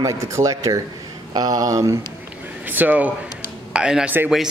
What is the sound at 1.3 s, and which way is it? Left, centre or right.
Speech, right.